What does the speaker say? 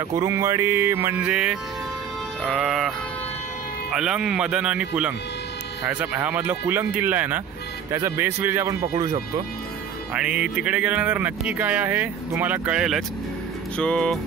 कुरुंगवाडी म्हणजे अलंग, मदन आणि कुलंग ह्यामधला कुलंग किल्ला आहे ना, त्याचा बेस विलेज आपण पकडू शकतो. आणि तिकडे गेल्यानंतर नक्की काय आहे तुम्हाला कळेलच. सो.